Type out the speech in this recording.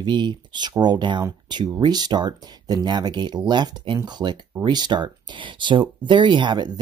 scroll down to restart, then navigate left and click restart. So there you have it.